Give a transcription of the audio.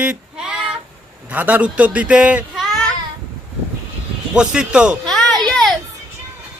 হ্যাঁ। ধাঁধার উত্তর দিতে? হ্যাঁ। উপস্থিত তো? হ্যাঁ, ইয়েস।